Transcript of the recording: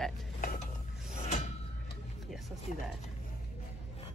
Yes, let's do that.